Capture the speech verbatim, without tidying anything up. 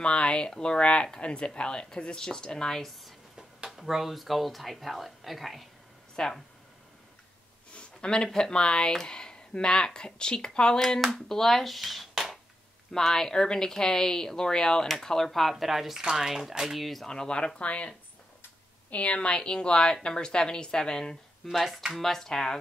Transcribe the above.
My Lorac Unzip palette, because it's just a nice rose gold type palette. Okay, so I'm gonna put my MAC Cheek Pollen blush, my Urban Decay, L'Oreal, and a ColourPop that I just find I use on a lot of clients, and my Inglot number seventy-seven must, must have.